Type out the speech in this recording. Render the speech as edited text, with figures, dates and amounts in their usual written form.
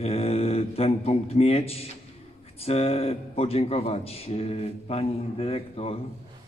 Ten punkt mieć. Chcę podziękować pani dyrektor.